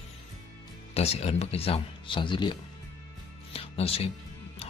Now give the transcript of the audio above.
Ta sẽ ấn vào cái dòng xóa dữ liệu. Nó sẽ.